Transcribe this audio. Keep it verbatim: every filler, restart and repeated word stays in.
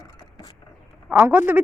অঙ্কন, তুমি।